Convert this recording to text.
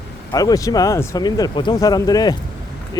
알고 있지만 서민들, 보통 사람들의.